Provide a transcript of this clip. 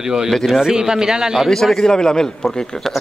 Veterinario. Sí, pa mirar las lenguas. A ver si sabía que la Belamel, porque.